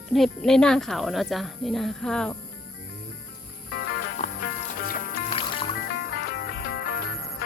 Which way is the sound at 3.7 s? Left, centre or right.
Left.